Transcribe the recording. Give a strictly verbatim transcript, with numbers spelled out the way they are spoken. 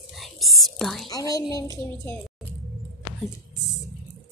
I'm spying. I made Moon Kiwi too.